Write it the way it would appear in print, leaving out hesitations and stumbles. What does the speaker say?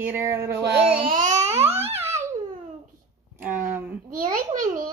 Theater a little while. Do you like my nails?